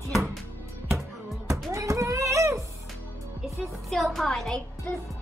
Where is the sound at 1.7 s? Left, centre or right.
Right.